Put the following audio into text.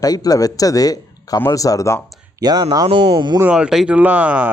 டைட்டிலை வச்சதே கமல் சார் தான். ஏன்னா நானும் 3-4 டைட்டில்லாம்.